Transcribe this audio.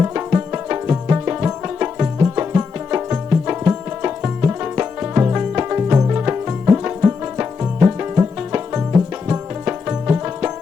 (no speech)